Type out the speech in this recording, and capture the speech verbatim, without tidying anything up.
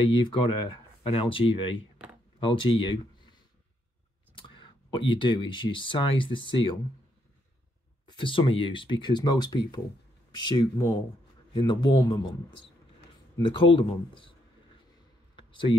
You've got a an L G V, L G U. What you do is you size the seal for summer use, because most people shoot more in the warmer months than the colder months. So you